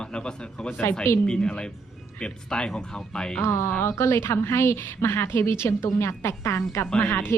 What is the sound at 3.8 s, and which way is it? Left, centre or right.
A woman's voice, left.